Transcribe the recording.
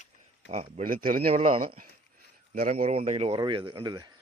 തെളിഞ്ഞ വെള്ളമാണ്. നിറം കുറവുണ്ടെങ്കിൽ ഉറവിയത് കണ്ടില്ലേ.